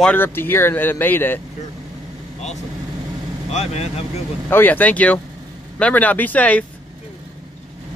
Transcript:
Water up to here and it made it. Sure. Awesome. All right, man. Have a good one. Oh, yeah. Thank you. Remember now, be safe.